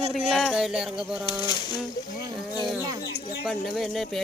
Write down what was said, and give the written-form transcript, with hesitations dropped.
அடுத்த வயலில் இறங்க போகிறோம். எப்போ இன்னமே என்ன.